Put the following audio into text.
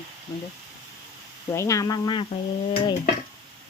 มึงดู สวยงามมากๆเลย